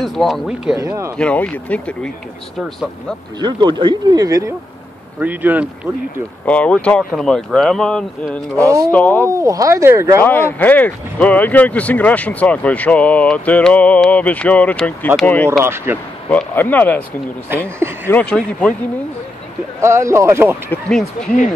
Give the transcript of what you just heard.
Is long weekend. Yeah. You know, you'd think that we could stir something up here. Are you doing a video? Or are you doing, what are you doing? We're talking to my grandma in Rostov. Oh, hi there, Grandma. Hi, hey, I'm going to sing Russian song for you. I don't know Russian. Well, I'm not asking you to sing. You know what Chunky Poinky means? No, I don't. It means penis.